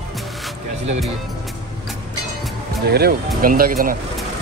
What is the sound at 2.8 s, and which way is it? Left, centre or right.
Speech, right.